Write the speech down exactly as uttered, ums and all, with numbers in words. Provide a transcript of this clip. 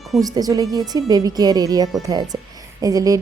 খুঁজতে চলে গিয়েছি baby care area কোথায় আছে। এই যে।